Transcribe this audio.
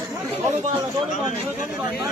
Dolu bağla, dolu bağla, dolu bağla.